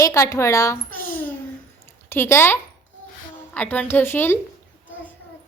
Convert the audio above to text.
एक आठवडा. ठीक आहे, आठवण ठेवशील?